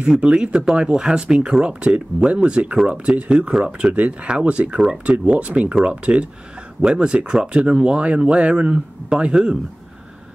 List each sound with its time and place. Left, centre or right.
0.0 s speech: centre